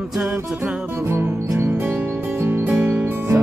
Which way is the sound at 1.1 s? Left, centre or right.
Right.